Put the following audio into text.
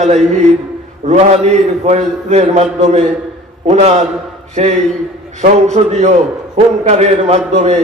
আলাইহির রুহানির ফয়েজের মাধ্যমে, উনার সেই সংসদীয় হুঙ্কারের মাধ্যমে।